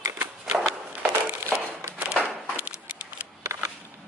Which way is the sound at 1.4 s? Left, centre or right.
Right.